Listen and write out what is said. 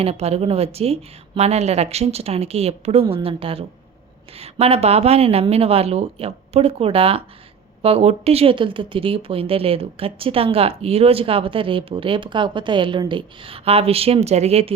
ఆయన పరుగును వచ్చి మనల్ని రక్షించటానికి ఎప్పుడూ ముందుంటారు. మన బాబాని నమ్మిన వాళ్ళు ఎప్పుడు కూడా ఒట్టి చేతులతో తిరిగిపోయిందే లేదు. ఖచ్చితంగా ఈరోజు కాకపోతే రేపు, రేపు కాకపోతే ఎల్లుండి ఆ విషయం జరిగే.